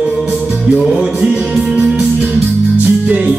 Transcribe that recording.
用心して。